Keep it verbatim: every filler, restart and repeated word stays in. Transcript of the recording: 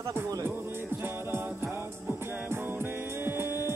তোরে ছাড়া থাকবো কেমনে?